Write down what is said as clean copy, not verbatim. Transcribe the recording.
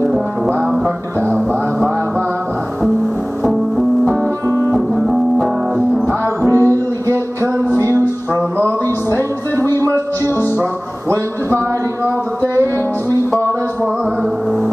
After a while, crocodile, bye, bye, bye, bye. I really get confused from all these things that we must choose from when dividing all the things we bought as one.